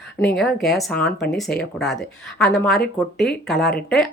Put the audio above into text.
நீங்கள் case on பண்ணி செய்யக்கூடாது. அந்த மாதிரி கொட்டி கலரிட்டு.